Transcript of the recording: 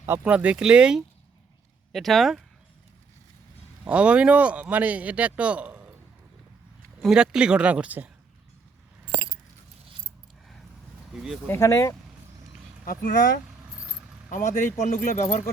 আপনারা দেখলেই এটা অভাবনীয়, মানে এটা একটা মিরাক্কেলি ঘটনা ঘটছে। এখানে আপনারা আমাদের এই পণ্যগুলো ব্যবহার।